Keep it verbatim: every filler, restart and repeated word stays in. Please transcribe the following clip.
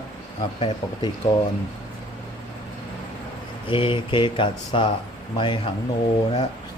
แปลปกติก่อน เอเคกัสสะไมหังโนนะ